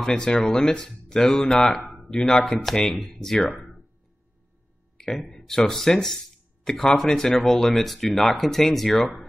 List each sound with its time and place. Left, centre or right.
0.0 s speech: centre
3.3 s speech: left
4.9 s a sound: centre
5.4 s speech: centre